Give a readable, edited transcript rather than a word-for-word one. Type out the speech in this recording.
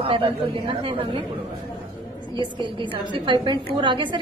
Parallel तो लेना है हमें, ये स्केल के हिसाब से 5.4 आ गया सर।